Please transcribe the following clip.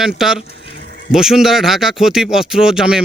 Centre, Bashundhara, Dhaka, খতিব অস্ত্র জামে।